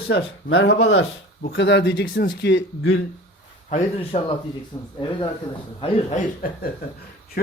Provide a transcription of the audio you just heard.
Arkadaşlar merhabalar. Bu kadar diyeceksiniz ki Gül hayırdır inşallah diyeceksiniz. Evet arkadaşlar. Hayır hayır.